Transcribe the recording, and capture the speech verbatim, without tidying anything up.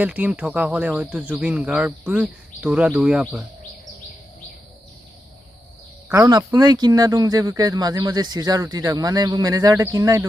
Team থকা হ'লে হয়তো জুবিন গাৰ্গ তোৰা দুয়াপ। কারণ আপুনি কিন্না দুং যে বিকে মাঝে মাঝে সিজার উঠি ডাক, মানে মেনেজারটা কিন্নাই।